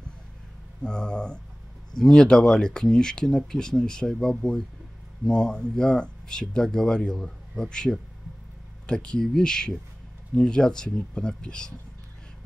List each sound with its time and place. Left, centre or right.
0.8 s speech: centre